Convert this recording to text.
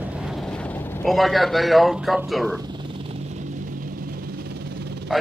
Oh my god, they helicopter!